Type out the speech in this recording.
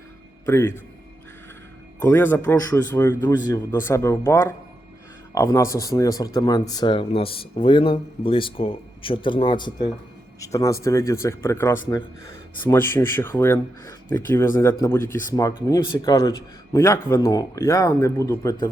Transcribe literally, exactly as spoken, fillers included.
Привіт! Коли я запрошую своїх друзів до себе в бар, а в нас основний асортимент — це в нас вина, близько чотирнадцяти, чотирнадцяти видів цих прекрасних смачнющих вин, які ви знайдете на будь-який смак. Мені всі кажуть: "Ну як вино? Я не буду пити".